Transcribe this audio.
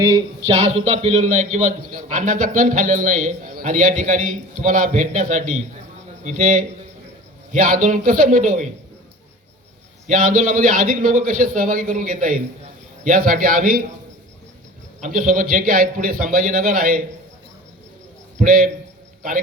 चहा सुद्धा पिलेलो नाही किंवा अन्नाचा कण खाल्लेला नाही आणि या ठिकाणी तुम्हाला भेटण्यासाठी इथे हे आंदोलन कसं मोठं होईल, या आंदोलनामध्ये अधिक लोक कसे सहभागी करून घेता येईल, यासाठी आम्ही आमच्यासोबत जे काही आहेत, पुढे संभाजीनगर आहे, पुढे.